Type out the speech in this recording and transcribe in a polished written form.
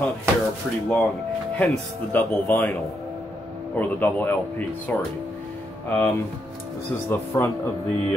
Here are pretty long, hence the double vinyl, or the double LP, sorry. This is the front of the